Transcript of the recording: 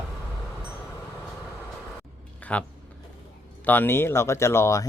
ครับ ตอนนี้เราก็จะรอให้